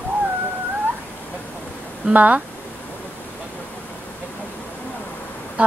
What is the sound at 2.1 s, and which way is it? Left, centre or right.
Speech, right.